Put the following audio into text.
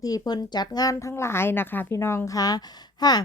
ที่เพิ่นจัดงานทั้งหลายนะคะ พี่น้องคะค่ะ